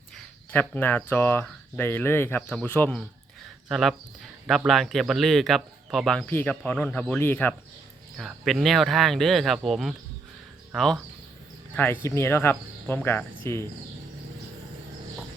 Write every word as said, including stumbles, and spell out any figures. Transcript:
แคปหน้าจอได้เลยครับท่านผู้ชม สำหรับดับรางเทียบบรรลือครับพอบางพี่กับพอนนทบุรีครับ อ่าเป็นแนวทางเด้อครับผม เอา ถ่ายคลิปนี้แล้วครับ ผมกะสิ